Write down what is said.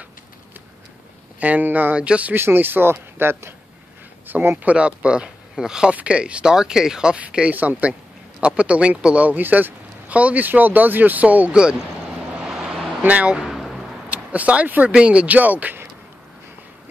And just recently saw that someone put up a Chaf K, Star K, Chaf K something. I'll put the link below. He says, Chalav Yisrael does your soul good. Now, aside for it being a joke,